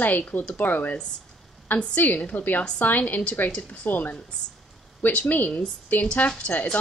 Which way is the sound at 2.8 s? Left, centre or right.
Left.